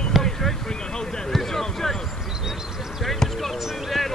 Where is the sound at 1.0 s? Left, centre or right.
Centre.